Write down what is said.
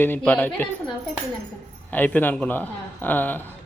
పని అయిపోయింది అనుకున్నా. అయిపోయింది అనుకున్నా.